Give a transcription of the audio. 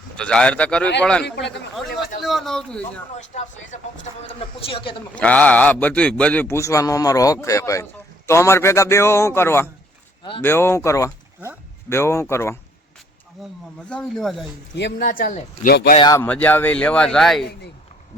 તો જાહેર તો કરવી પડે ને. લેવાનું આવતું હોય ત્યાં. પંપનો સ્ટાફ છે, as a pump staff અમે તમને પૂછી શકીએ તમે. હા, બધું બધું પૂછવાનો અમારો હક છે ભાઈ. તો અમારે ભેગા બેહો શું કરવા? બેહો શું કરવા? હા? બેહો શું કરવા? અમે મજા આવી લેવા જાય. એમ ના ચાલે. જો ભાઈ, આ મજા આવે લેવા જાય. નહીં.